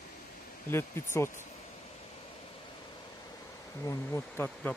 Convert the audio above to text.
Лет 500. Вон, вот так, да.